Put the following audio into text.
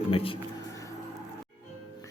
Etmek.